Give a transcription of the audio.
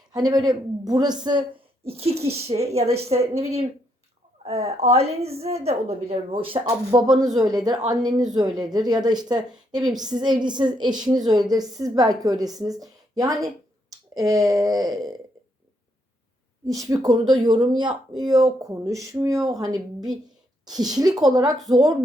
Hani böyle burası iki kişi ya da işte ne bileyim ailenizde de olabilir bu. İşte babanız öyledir, anneniz öyledir ya da işte ne bileyim siz evliyseniz eşiniz öyledir, siz belki öylesiniz. Yani hiçbir konuda yorum yapmıyor, konuşmuyor. Hani bir kişilik olarak zor.